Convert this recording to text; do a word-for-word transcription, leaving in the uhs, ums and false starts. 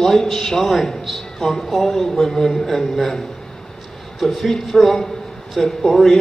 Light shines on all women and men. The fitra that orients.